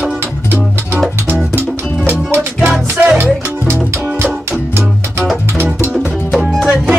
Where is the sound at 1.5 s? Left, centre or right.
Right.